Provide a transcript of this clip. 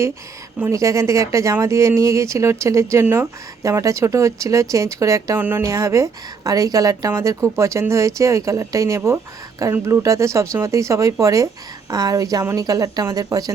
মনিকা এখান থেকে একটা জামা দিয়ে নিয়ে গিয়েছিল ওর ছেলের জন্য। জামাটা ছোট হচ্ছিলো, চেঞ্জ করে একটা অন্য নেওয়া হবে। আর এই কালারটা আমাদের খুব পছন্দ হয়েছে, ওই কালারটাই নেব, কারণ ব্লুটা তো সবসময়তেই সবাই পরে, আর ওই জামুনি কালারটা আমাদের পছন্দ।